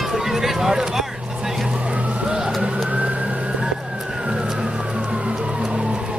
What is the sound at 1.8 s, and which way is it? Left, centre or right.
Vehicle, right.